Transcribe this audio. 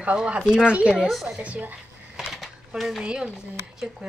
顔は恥ずかしいよ。イワン家です。私は。これね、イオンでね、結構。